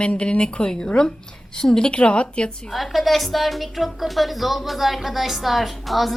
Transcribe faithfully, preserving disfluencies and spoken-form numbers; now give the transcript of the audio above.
Mendilini koyuyorum. Şimdilik rahat yatıyor. Arkadaşlar, mikrop kaparız, olmaz arkadaşlar. Ağzını